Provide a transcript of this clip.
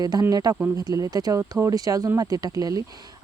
धान्य टाकून घेतलेले, त्याच्यावर थोडीशी अजून माती टाकलेली.